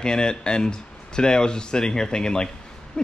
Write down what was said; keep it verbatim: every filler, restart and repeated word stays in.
In it, and today I was just sitting here thinking like, let me